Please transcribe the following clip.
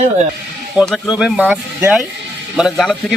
পর্যায়ক্রমে মাছ দেয়, মানে জালের থেকে।